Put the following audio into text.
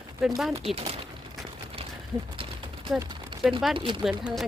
เป็นบ้านอิฐ ก็เป็นบ้านอิฐเหมือนทางอัง